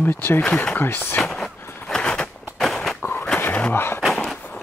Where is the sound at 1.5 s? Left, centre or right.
Left.